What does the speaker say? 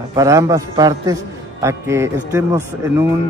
Para ambas partes, a que estemos en un